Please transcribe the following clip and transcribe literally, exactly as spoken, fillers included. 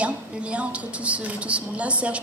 Le lien entre tout ce, tout ce monde-là. Serge.